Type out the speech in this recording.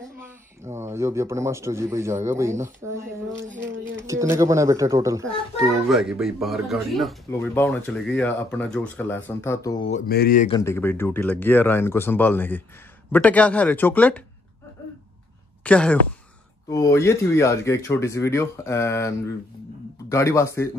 हाँ, यो भी अपने मास्टर जी भाई जाएगा भाई ना। कितने का बना बेटा टोटल? तो वो है कि भाई बाहर गाड़ी ना, लो भाई भावना चली गई है अपना जो उसका लेसन था, तो मेरी 1 घंटे की भाई ड्यूटी लग गई है रायन को संभालने की। बेटा क्या खा रहे, चॉकलेट क्या है वो? तो ये थी भाई आज की एक छोटी सी वीडियो। एंड गाड़ी वास्ते।